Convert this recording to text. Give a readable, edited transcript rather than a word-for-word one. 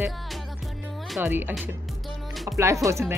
Sorry, I should apply first and then.